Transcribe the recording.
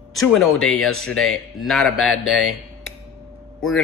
2-0 day yesterday. Not a bad day. We're going